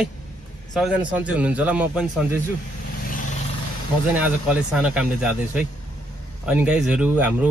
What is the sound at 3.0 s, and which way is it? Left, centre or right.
Vehicle, left.